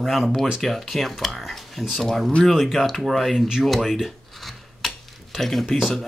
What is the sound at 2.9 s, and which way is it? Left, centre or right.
Speech, centre.